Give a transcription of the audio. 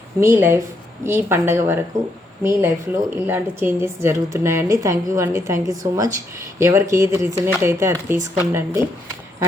మీ life ఈ పండగ వరకు మీ లైఫ్లో ఇలాంటి చేంజెస్ జరుగుతున్నాయండి. Thank you అండి, thank you so much. ఎవరికి ఏది రిజనేట్ అయితే అది తీసుకోండి.